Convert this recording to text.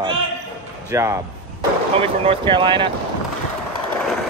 Job. Homie from North Carolina.